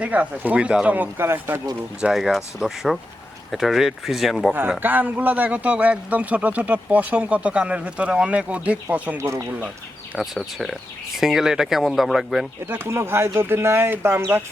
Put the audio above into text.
ঠিক আছে, খুবই দারুণ চমৎকার একটা গরু। জায়গা আছে দর্শক। এটা রেড ফিজিয়ান বকনা। হ্যাঁ, কানগুলো দেখো তো একদম ছোট ছোট পশম কত কানের ভিতরে, অনেক অধিক পশম গরুগুলো। আচ্ছা আচ্ছা, সিঙ্গেলে এটা কেমন দাম রাখবেন? এটা কোনো ভাই যদি নেয় দাম রাখছি।